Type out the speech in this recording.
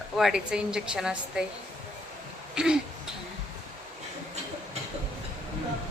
वाढीचं इंजेक्शन असतंय.